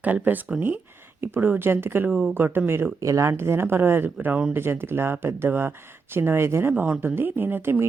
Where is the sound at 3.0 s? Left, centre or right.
Right.